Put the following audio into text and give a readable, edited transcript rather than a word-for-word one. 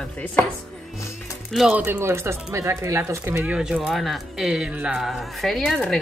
Franceses. Luego tengo estos metacrilatos que me dio Joana en la feria de regalo.